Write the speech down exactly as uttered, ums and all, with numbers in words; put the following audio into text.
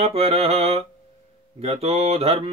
परः गतो।